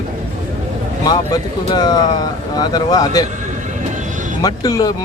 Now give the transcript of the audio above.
మా బతుకుగా ఆధారవ అదే మట్టులో.